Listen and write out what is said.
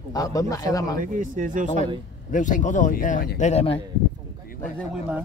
À, bấm lại ra mà. Lấy cái rêu xanh. Rêu xanh có rồi. Đây đây này. Đây rêu nguyên mà.